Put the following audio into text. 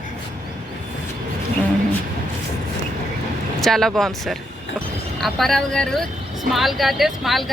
చాలా బాగుంది సార్. అప్పారావు గారు small garden small.